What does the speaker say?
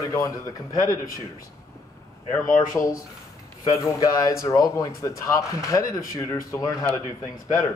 Going to the competitive shooters. Air marshals, federal guys, they're all going to the top competitive shooters to learn how to do things better.